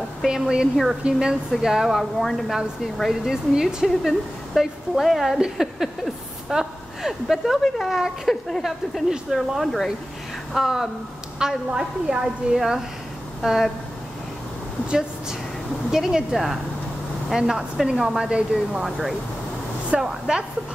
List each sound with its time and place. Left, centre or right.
0.2 s a woman's voice: centre
1.6 s a woman's voice: centre
14.9 s a woman's voice: centre
18.9 s a woman's voice: centre